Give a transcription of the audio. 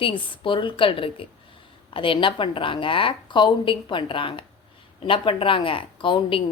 Things, பொருட்கள் இருக்குது. அதை என்ன பண்ணுறாங்க? கவுண்டிங் பண்ணுறாங்க. என்ன பண்ணுறாங்க? கவுண்டிங்.